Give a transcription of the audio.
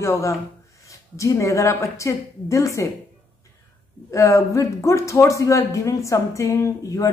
होगा। जी नहीं, अगर आप अच्छे दिल से, with good thoughts you are giving something, you are।